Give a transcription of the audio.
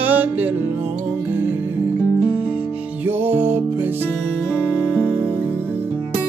A little longer in your presence.